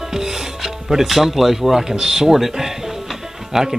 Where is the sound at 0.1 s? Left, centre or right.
Centre.